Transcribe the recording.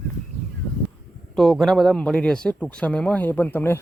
તો ઘણા બધા મળી રહેશે ટૂંક સમયમાં, એ પણ તમને.